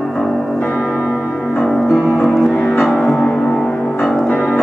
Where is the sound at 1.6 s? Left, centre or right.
Centre.